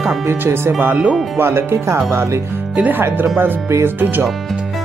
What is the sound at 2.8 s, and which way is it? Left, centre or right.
Speech, right.